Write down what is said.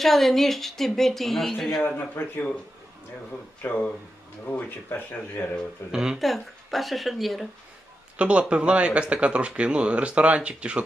Почали нищити, бити її. Вона стояла напроти то, вулиці Пасажирова туди. Мгм. Так, Паша Шадєра. То була пивна якась така трошки, ну, ресторанчик чи що.